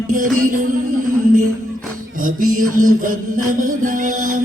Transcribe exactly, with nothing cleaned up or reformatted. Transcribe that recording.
അതിലുണ്ട് അബിയൽ വർണ്ണമതാ.